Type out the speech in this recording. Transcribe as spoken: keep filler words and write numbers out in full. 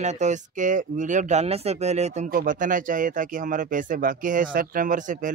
तो इसके वीडियो डालने से पहले तुमको बताना चाहिए था कि हमारे पैसे बाकी है सितंबर से पहले।